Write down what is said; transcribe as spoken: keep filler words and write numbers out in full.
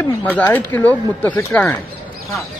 मज़ाहिब के लोग मुत्तफ़िका हैं। हाँ।